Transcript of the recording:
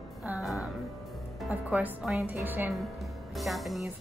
Of course, orientation, Japanese.